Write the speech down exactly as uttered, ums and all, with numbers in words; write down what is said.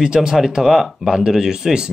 이 점 사 리터가 만들어질 수 있습니다.